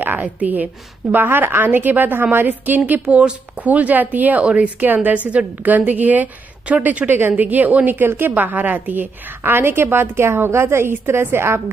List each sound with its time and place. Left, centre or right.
0.0 s a sound: right
0.4 s speech: right
2.9 s speech: right
7.2 s a woman's voice: right
7.4 s speech: right
9.4 s a woman's voice: right